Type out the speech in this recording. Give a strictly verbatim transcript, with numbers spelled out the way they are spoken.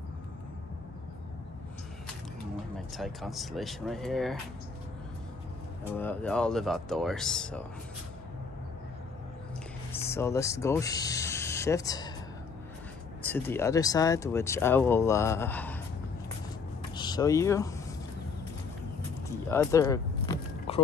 My Thai constellation right here. They all live outdoors, so. So let's go shift to the other side, which I will uh, show you the other.